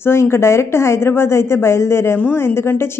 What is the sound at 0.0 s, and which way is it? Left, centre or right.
A man's voice, left.